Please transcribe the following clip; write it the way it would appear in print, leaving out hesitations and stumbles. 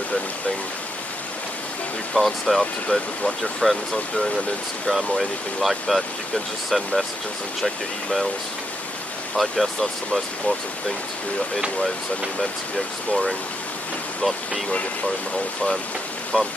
Anything. You can't stay up to date with what your friends are doing on Instagram or anything like that. You can just send messages and check your emails. I guess that's the most important thing to do anyways, and you're meant to be exploring, not being on your phone the whole time. You can't.